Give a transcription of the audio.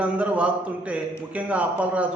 అందరూ వాగుతుంటే ముఖ్యంగా అప్పలరాజు.